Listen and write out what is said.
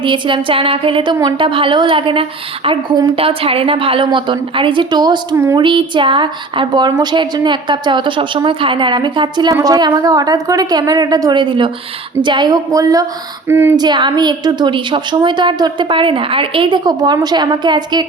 দিয়েছিলাম। চা না খেলে তো মনটা ভালোও লাগে না, আর ঘুমটাও ছাড়ে না ভালো মতন। আর এই যে টোস্ট, মুড়ি, চা, আর বরমশাইয়ের জন্য এক কাপ চা, ও তো সবসময় খায় না, আর আমি খাচ্ছিলাম। মশাই আমাকে হঠাৎ করে ক্যামেরাটা ধরে দিল। যাই হোক বললো যে আমি একটু ধরি, সবসময় তো আর ধরতে পারে না। আর এই দেখো বরমশাই আমাকে আজকে।